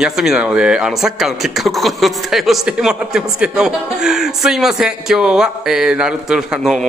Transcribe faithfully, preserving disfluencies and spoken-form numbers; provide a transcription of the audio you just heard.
休みなので、あのサッカーの結果をここでお伝えをしてもらってますけれども、すいません。今日は、えー、ナルトラの。